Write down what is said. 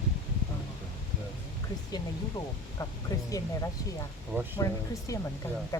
Yes. คริสเตียนในยุโรปกับคริสเตียนในรัสเซีย Russia. เหมือนคริสเตียนเหมือนกันแต่